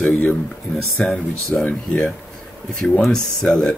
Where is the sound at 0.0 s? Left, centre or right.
Left.